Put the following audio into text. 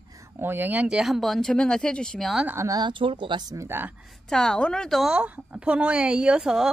영양제 한번 조명을 해주시면 아마 좋을 것 같습니다. 자, 오늘도 번호에 이어서.